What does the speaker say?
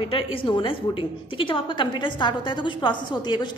Is known as booting. ठीक है, जब आपका कंप्यूटर स्टार्ट होता है तो कुछ प्रोसेस होती है, कुछ।